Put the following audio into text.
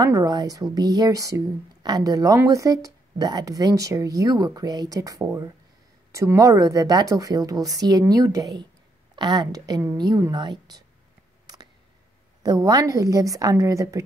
Sunrise will be here soon, and along with it, the adventure you were created for. Tomorrow the battlefield will see a new day and a new knight. The one who lives under the